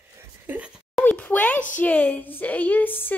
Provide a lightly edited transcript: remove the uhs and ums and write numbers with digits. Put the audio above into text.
Precious, are you so